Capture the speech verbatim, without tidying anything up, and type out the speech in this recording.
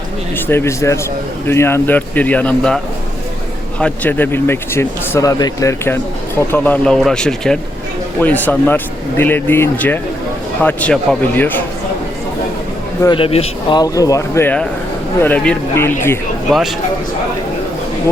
İşte bizler dünyanın dört bir yanında hac edebilmek için sıra beklerken, kotalarla uğraşırken bu insanlar dilediğince hac yapabiliyor. Böyle bir algı var veya böyle bir bilgi var.